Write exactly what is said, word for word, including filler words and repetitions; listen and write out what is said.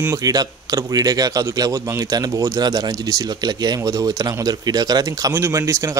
ක්‍රීඩා කරපු ක්‍රීඩකයා කවුද කියලා ඇහුවොත් මං හිතන්නේ බොහෝ දෙනා ධනංජය ඩිසිල්වා කියලා කියයි. මොකද ඔහු එතරම් හොඳට ක්‍රීඩා කරා. ඉතින් කමින්දු මෙන්ඩිස් ගැන.